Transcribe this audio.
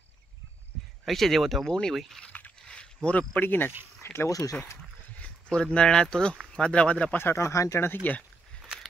હશે જેવો તો બહુ નહીં હોય, મોરો પડી ગઈ ના એટલે ઓછું છે. સુરજ નારાયણ તો વાદરા વાદરા પાછા ટણ હાન ટણા થઈ ગયા.